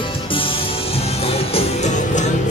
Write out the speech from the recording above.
(no speech)